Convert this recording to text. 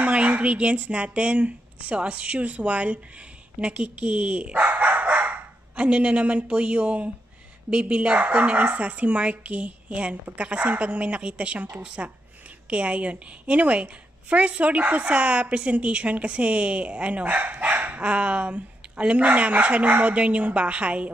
Mga ingredients natin. So, as usual, ano na naman po yung baby love ko na isa, si Marky. Yan, pagkakasin pag may nakita siyang pusa. Kaya yun. Anyway, first, sorry po sa presentation kasi, alam niyo na, masyadong modern yung bahay.